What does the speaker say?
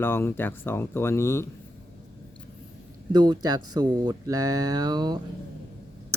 ลองจาก 2 ตัวนี้ ดูจากสูตรแล้ว